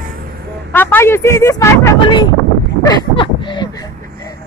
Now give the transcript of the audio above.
Papa, you see this my family.